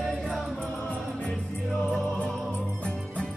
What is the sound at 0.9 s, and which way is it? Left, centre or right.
Music, left.